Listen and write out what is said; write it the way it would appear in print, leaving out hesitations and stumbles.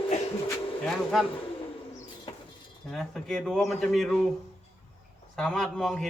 เห็นไหมทุกท่าน เห็นไหมสังเกตดูว่ามันจะมีรู สามารถมองเห็น